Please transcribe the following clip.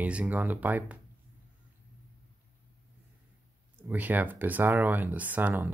Amazing on the pipe. We have Pesaro and the sun on